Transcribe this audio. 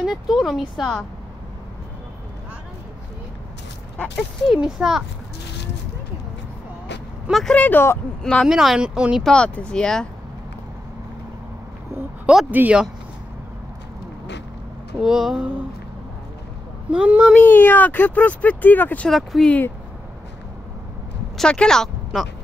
Nettuno, mi sa. Sì, mi sa. Ma credo, ma almeno è un'ipotesi, eh. Oddio. Wow. Mamma mia, che prospettiva che c'è da qui. C'è anche là. No.